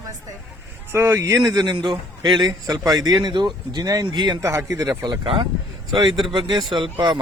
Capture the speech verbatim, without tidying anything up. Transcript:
ನಮಸ್ತೆ. ಸೊ ಏನಿದು ನಿಮ್ದು ಹೇಳಿ ಸ್ವಲ್ಪ. ಇದೇನಿದು ಜಿನೈನ್ ಘೀ ಅಂತ ಹಾಕಿದ್ದೀರಾ ಫಲಕ. ಸೊ ಇದ್ರ ಬಗ್ಗೆ ಸ್ವಲ್ಪ.